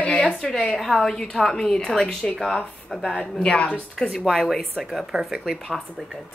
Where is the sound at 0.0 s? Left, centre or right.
Left.